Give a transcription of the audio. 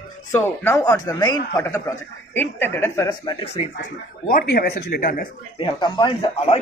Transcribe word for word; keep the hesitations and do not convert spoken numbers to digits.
So now on to the main part of the project, integrated ferrous matrix reinforcement. What we have essentially done is we have combined the alloy.